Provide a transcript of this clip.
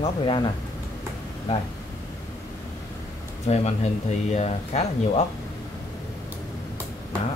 Ốc này ra nè. Đây. Về màn hình thì khá là nhiều ốc. Đó.